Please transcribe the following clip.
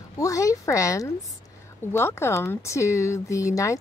Well, hey friends, welcome to the 9th